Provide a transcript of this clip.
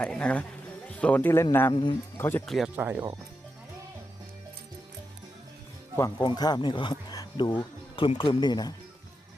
นะครับโซนที่เล่นน้ำเขาจะเคลียร์ทรายออก ฝั่งตรงข้ามนี่ก็ดูคลึมๆนี่นะ